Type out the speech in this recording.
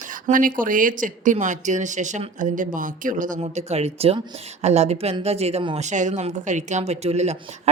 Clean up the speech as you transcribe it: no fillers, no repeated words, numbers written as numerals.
അങ്ങനെ കുറേ ചെത്തി മാറ്റിയതിന് ശേഷം അതിന്റെ ബാക്കിയുള്ളത് അങ്ങോട്ട് കഴിച്ചു. അല്ലാതെ ഇപ്പോൾ എന്താ ചെയ്ത, മോശമായത് നമുക്ക് കഴിക്കാൻ പറ്റൂലല്ലോ.